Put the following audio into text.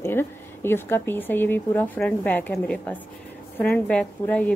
हैं ना, ये उसका पीस है। ये भी पूरा फ्रंट बैक है मेरे पास, फ्रंट बैक पूरा ये।